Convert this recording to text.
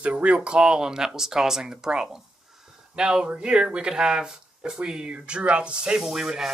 The real column that was causing the problem. Now over here, we could have, if we drew out this table, we would have